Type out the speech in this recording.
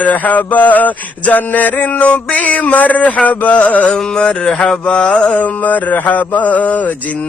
মারহাবা, জানের নবী মারহাবা, মারহাবা, মারহাবা।